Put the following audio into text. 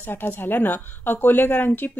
साठा झाल्यानं अकोलेकरांची.